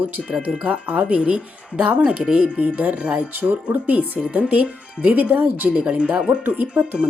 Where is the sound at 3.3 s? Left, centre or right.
Right.